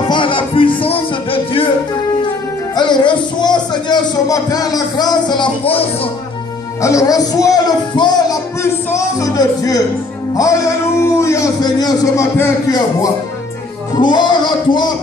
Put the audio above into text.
Par la puissance de Dieu. Elle reçoit, Seigneur, ce matin la grâce, la force. Elle reçoit le feu, la puissance de Dieu. Alléluia, Seigneur, ce matin tu es roi. Gloire à toi.